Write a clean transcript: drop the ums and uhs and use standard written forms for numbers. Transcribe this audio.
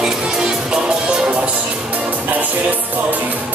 Bo oto właśnie nam się rozchodzi.